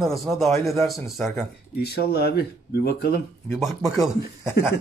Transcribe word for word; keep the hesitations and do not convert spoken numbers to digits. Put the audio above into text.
Arasına dahil edersiniz Serkan. İnşallah abi, bir bakalım. Bir bak bakalım.